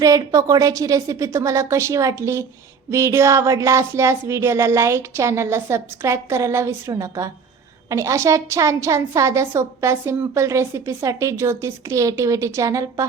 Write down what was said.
Bread पकोड्याची recipe तुम्हाला कशी वाटली? व्हिडिओ आवडला असल्यास व्हिडिओला लाईक, चॅनलला सबस्क्राईब करायला विसरू नका आणि अशा छान छान साध्या सोप्या सिंपल रेसिपीसाठी ज्योतिष क्रिएटिव्हिटी चॅनल पहा.